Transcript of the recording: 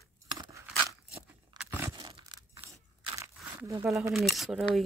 ভালা করি মিক্স করা অই।